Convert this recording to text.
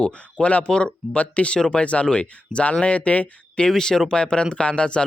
कोल्हापूर 3200 रुपये चालू आहे. जालना येथे 2300 रुपयापर्यंत कांदा चालू.